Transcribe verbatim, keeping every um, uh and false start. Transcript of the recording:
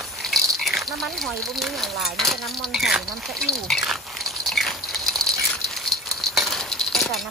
น้ำมันหอยบ่มีอย่างหลายมีแต่น้ำมันหอยน้ำซีอิ๊ว แล้วก็น้